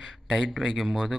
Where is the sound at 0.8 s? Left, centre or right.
Centre.